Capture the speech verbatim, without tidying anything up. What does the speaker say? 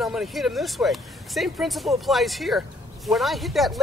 I'm gonna hit him this way. Same principle applies here. When I hit that